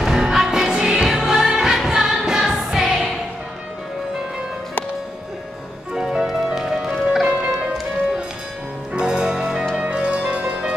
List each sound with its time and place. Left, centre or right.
0.0 s music: centre
6.0 s music: centre
7.2 s music: right
8.9 s music: centre